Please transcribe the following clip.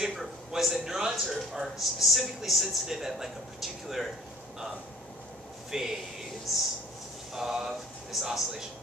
Paper was that neurons are specifically sensitive at like a particular phase of this oscillation.